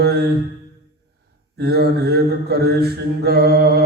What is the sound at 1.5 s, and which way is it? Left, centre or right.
Mantra, right.